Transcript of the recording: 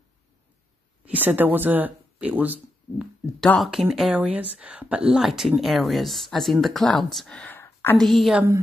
He said it was dark in areas, but light in areas, as in the clouds. And he